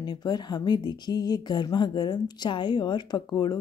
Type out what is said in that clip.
पर हमें दिखी ये गर्मा गर्म चाय और पकौड़ों।